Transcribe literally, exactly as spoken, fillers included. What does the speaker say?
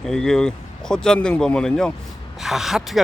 이게 콧잔등 보면은요, 다 하트가.